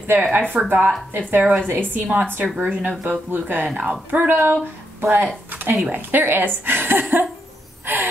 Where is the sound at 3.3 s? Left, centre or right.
Right.